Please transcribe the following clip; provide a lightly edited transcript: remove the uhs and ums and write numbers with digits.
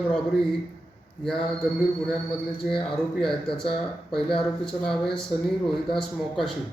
Robbery या गंभीर गुन्ह्यांमधले जे आरोपी आहेत, त्याचा पहिल्या आरोपीचं नाव आहे सनी रोहिदास मोकाशी.